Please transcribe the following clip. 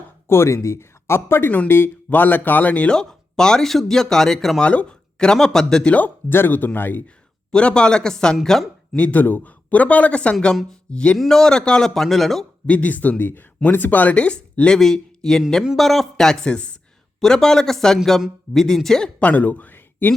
కోరింది. అప్పటి నుండి వాళ్ళ కాలనీలో పారిశుద్ధ్య కార్యక్రమాలు క్రమ పద్ధతిలో జరుగుతున్నాయి. పురపాలక సంఘం నిధులు. పురపాలక సంఘం ఎన్నో రకాల పన్నులను విధిస్తుంది. Municipalities levy a number of taxes. పురపాలక సంఘం విధించే పన్నులు.